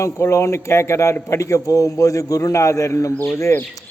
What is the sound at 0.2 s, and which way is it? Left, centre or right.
A man's voice, left.